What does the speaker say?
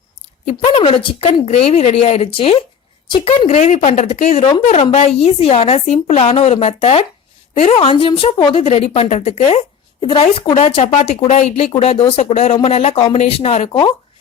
இப்போ நம்மளோட chicken gravy ready ஆயிடுச்சு. சிக்கன் கிரேவி பண்றதுக்கு இது ரொம்ப ரொம்ப ஈஸியான சிம்பிளான ஒரு மெத்தட். வெறும் 5 நிமிஷம் போதும் இது ரெடி பண்றதுக்கு. இது ரைஸ் கூட, சப்பாத்தி கூட, இட்லி கூட, தோசை கூட ரொம்ப நல்ல காம்பினேஷனா இருக்கும்.